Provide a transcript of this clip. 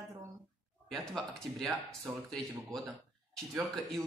Аэродром. 5 октября 1943 года четверка Ил.